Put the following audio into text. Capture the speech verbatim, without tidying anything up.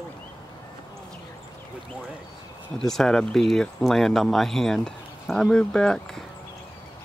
With more eggs. I just had a bee land on my hand. I moved back.